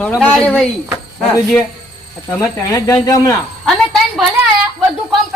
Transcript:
તારે ભાઈ. બાપુજી, તમે ત્રણે જ જણ છો હમણાં. અમે ત્રણ ભલે આયા, બધું કામ.